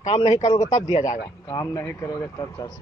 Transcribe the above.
काम नहीं करोगे तब दिया जाएगा। काम नहीं करोगे तब 400।